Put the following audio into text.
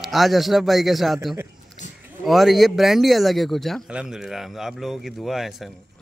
आज अशरफ भाई के साथ हूँ और ये ब्रांड ही अलग है कुछ। हाँ अल्हम्दुलिल्लाह, आप लोगों की दुआ है सर।